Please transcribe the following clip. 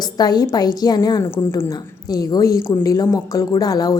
వస్తాయి పైకి అని అనుకుంటున్నా. ఇగో ఈ కుండీలో మొక్కలు కూడా అలా.